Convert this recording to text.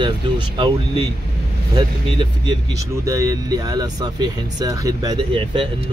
استافدوش، او اللي في هذا الملف ديال كيشلودايه اللي على صفيح ساخن بعد اعفاء.